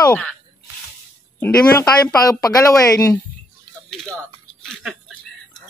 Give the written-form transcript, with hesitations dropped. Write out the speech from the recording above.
Hindi mo yung kayang pagalawin.